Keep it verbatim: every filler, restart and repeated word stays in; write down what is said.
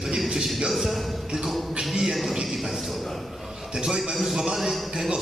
To nie był przedsiębiorca, tylko klient opieki państwowej. Ten człowiek ma już złamany kręgosłup.